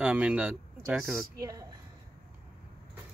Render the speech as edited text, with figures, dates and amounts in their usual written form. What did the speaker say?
I mean the back of the... Yeah.